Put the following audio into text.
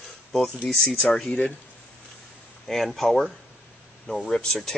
Both of these seats are heated and power. No rips or tears.